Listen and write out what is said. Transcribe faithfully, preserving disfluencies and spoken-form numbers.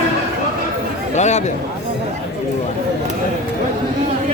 Berapa?